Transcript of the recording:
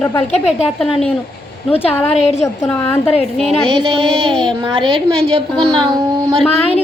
రూపాయలకే పెట్టేస్తున్నాను నేను. నువ్వు చాలా రేటు చెప్తున్నావు, అంత రేటు నేను అదేలే, మా రేటు మేము చెప్పుకున్నాము మరి. మా ఆయన.